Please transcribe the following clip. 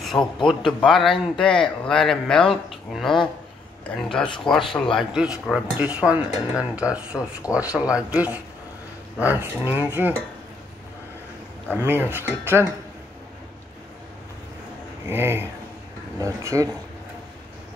So put the butter in there, let it melt, you know, and just squash it like this. Grab this one and then just so squash it like this. Nice and easy. Amin's Kitchen. Yeah, that's it.